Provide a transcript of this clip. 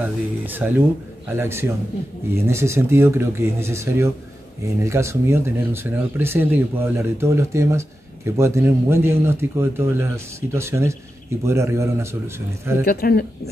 De salud a la acción. Y en ese sentido creo que es necesario, en el caso mío, tener un senador presente que pueda hablar de todos los temas, que pueda tener un buen diagnóstico de todas las situaciones y poder arribar a una solución. ¿Qué otra?